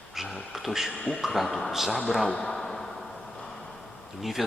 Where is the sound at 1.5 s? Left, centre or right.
Centre.